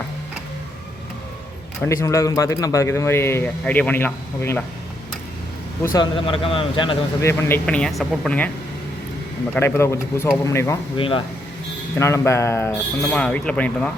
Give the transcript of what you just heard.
Condition உள்ள இருக்குன்னு பார்த்துட்டு நம்ம அதுக்கு ஏற்ற மாதிரி ஐடியா பண்ணிக்கலாம். ஓகேங்களா? புதுசாக வந்து மறக்காமல் சேனலை சப்ஸ்கிரைப் பண்ணி லைக் பண்ணுங்கள், சப்போர்ட் பண்ணுங்கள். நம்ம கடை இப்போ தான் கொஞ்சம் புதுசாக ஓப்பன் பண்ணியிருக்கோம். ஓகேங்களா? இத்தனை நாள் நம்ம சொந்தமாக வீட்டில் பண்ணிகிட்டு இருந்தோம்.